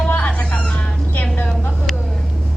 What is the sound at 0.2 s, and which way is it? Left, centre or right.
Music, left.